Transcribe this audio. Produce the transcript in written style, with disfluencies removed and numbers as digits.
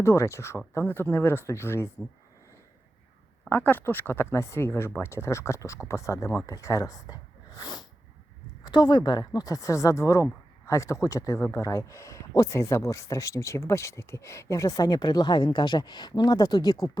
Помідори чи що? Та вони тут не виростуть в житті. А картошка так на свій, ви ж бачите, ж картошку посадимо опять, хай росте. Хто вибере? Ну, це ж за двором. Хай хто хоче, той вибирає. Оцей забор страшнючий, ви бачите, який? Я вже Сані предлагаю, він каже, ну треба тоді купити.